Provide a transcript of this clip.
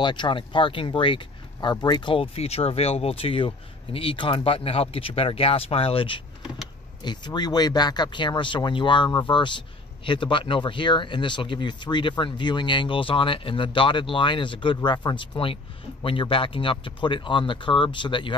Electronic parking brake, our brake hold feature available to you, an econ button to help get you better gas mileage, a three-way backup camera, so when you are in reverse, hit the button over here and this will give you three different viewing angles on it, and the dotted line is a good reference point when you're backing up to put it on the curb so that you